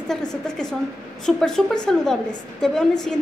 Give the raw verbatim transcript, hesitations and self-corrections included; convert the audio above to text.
Estas recetas que son súper, súper saludables. Te veo en el siguiente.